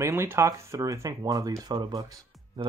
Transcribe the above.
Mainly talk through, I think, one of these photo books. The other